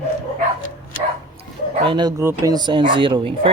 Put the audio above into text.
Final groupings and zeroing.